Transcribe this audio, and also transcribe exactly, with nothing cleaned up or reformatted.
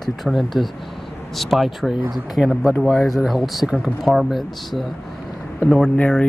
To turn into spy trades, a can of Budweiser that holds secret compartments, uh, an ordinary.